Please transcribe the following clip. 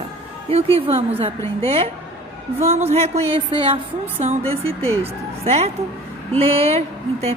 E o que vamos aprender? Vamos reconhecer a função desse texto, certo? Ler, interpretar.